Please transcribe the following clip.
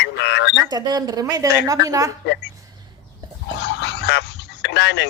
มา มันจะเดินหรือไม่เดินเนาะพี่เนาะ ครับได้หนึ่ง